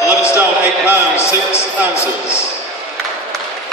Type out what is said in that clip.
11 stone, 8 pounds, 6 ounces.